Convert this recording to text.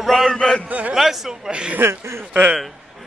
Roman. Let's all. Hey.